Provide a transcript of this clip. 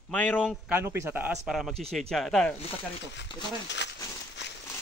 Mayroong canopy sa taas para mag-shade siya. Ito, lipat ka rito. Ito rin.